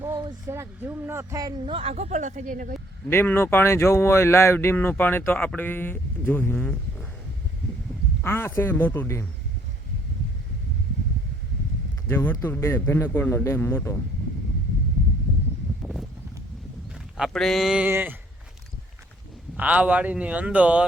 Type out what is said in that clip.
બહુ જરાક ઝૂમ ન થાય નો આગો પલો થઈ જાય ને. ડેમનું પાણી જોવું હોય, લાઈવ ડેમનું પાણી, તો આપણે જોઈએ. આ છે મોટું ડેમ, જે વર્તુળ બે ભેનકોળનો ડેમ મોટો. આપણે આ વાડીની અંદર.